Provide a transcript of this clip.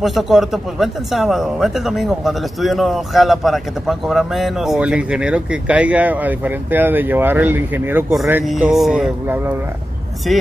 Presupuesto corto, pues vente el sábado, vente el domingo, cuando el estudio no jala para que te puedan cobrar menos. O el ingeniero que caiga, a diferencia de llevar el ingeniero correcto, bla, bla, bla. Sí.